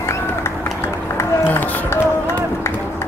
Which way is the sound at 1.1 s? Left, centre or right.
Left.